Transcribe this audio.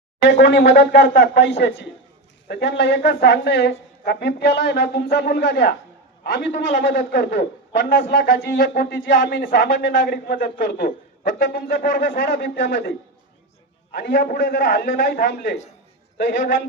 जे कोणी मदत करतात पैशाची, तर त्यांना एकच सांगणं आहे का बिबट्याला आहे ना तुमचा मुलगा द्या, आम्ही तुम्हाला मदत करतो. 50 लाखाची, 1 कोटीची आम्ही सामान्य नागरिक मदत करतो. फक्त तुमचं पोरग सोडा बिबट्यामध्ये. आणि यापुढे जर हल्ले नाही थांबले तर हे वन.